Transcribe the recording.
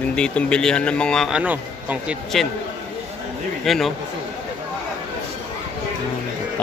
Dito bilihan ng mga ano, pang kitchen. Yan oh.